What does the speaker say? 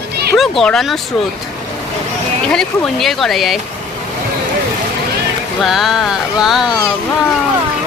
পুরো গড়ানো স্রোত, এখানে খুব এনজয় করা যায়। বাহ বাহ বাহ।